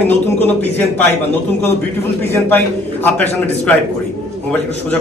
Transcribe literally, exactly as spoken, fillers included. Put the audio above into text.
নতুন কোনো পিজিয়ন পাই বা নতুন কোনো বিউটিফুল পিজিয়ন পাই, আপনার সামনে ডিসক্রাইব করি। মোবাইলটা একটু সোজা।